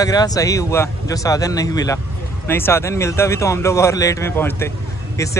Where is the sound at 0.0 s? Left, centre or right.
Centre.